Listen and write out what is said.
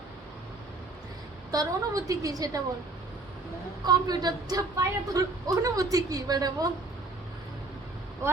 তোর অনুভূতি কি সেটা বল। কম্পিউটারটা পাইয়া তোর অনুভূতি কি বেটা বল।